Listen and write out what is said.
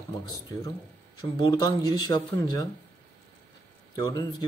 Yapmak istiyorum. Şimdi buradan giriş yapınca gördüğünüz gibi.